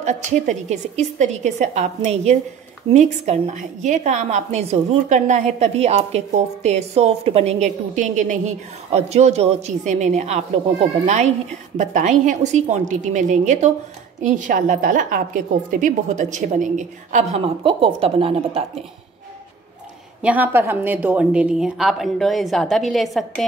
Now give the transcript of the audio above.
अच्छे तरीके से इस तरीके से आपने ये मिक्स करना है। ये काम आपने ज़रूर करना है, तभी आपके कोफ्ते सॉफ्ट बनेंगे, टूटेंगे नहीं। और जो जो चीज़ें मैंने आप लोगों को बनाई हैं, बताई हैं, उसी क्वांटिटी में लेंगे तो इंशाअल्लाह ताला आपके कोफ्ते भी बहुत अच्छे बनेंगे। अब हम आपको कोफ्ता बनाना बताते हैं। यहाँ पर हमने 2 अंडे लिए हैं, आप अंडे ज़्यादा भी ले सकते हैं।